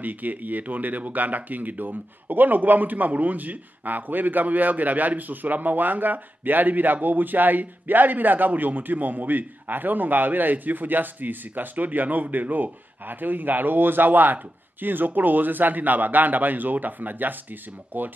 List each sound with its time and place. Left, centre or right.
0.0 s speech: right